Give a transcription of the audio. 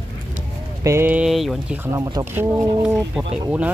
Peb yuav ncig qhov no mus rau puag pem ub na.